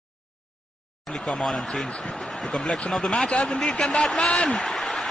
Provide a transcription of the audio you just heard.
Come on and change the complexion of the match, as indeed can that man.